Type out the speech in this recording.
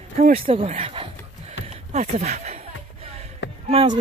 And we're still going up. Lots of up. Miles.